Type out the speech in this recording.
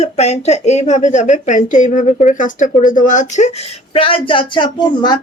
প্যান্টটা এইভাবে যাবে, প্যান্টটা এইভাবে করে কাজটা করে দেওয়া আছে। প্রাইস যাচ্ছে আপু।